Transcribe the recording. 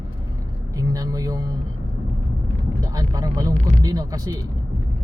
Tingnan mo yung daan, parang malungkot din, no, kasi.